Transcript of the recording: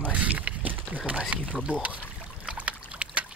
Trochę maski dwa.